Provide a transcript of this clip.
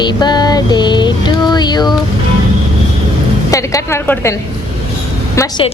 Birthday to you. ತಡಿ, cut ಮಾಡ್ಕೊಡ್ತೇನೆ. ಮಸ್ತ್.